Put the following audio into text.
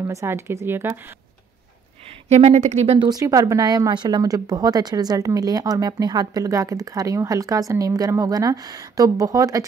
Massage कीजिएगा। ये मैंने तकरीबन दूसरी बार बनाया, माशाल्लाह मुझे बहुत अच्छे रिज़ल्ट मिले हैं और मैं अपने हाथ पे लगा के दिखा रही हूँ। हल्का सा नीम गर्म होगा ना तो बहुत अच्छे।